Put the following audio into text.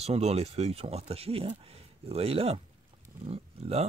Dont les feuilles sont attachées. Hein. Vous voyez là, là.